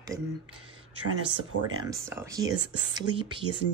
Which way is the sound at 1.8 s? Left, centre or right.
Centre.